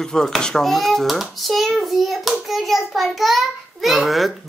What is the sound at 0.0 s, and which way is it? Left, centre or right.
A child's voice, centre.